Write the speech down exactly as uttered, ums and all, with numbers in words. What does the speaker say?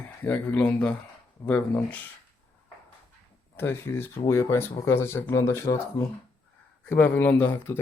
Jak wygląda wewnątrz. W tej chwili spróbuję Państwu pokazać, jak wygląda w środku. Chyba wygląda jak tutaj.